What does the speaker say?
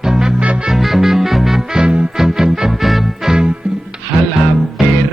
Hala.